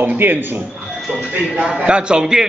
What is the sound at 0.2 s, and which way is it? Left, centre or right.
Speech, right.